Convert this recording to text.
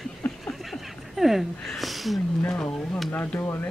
No, I'm not doing it.